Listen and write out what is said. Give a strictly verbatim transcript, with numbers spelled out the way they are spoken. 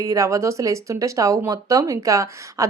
ఈ రవ్వ దోసలు వేస్తుంటే స్టవ్ మొత్తం ఇంకా. ఆ.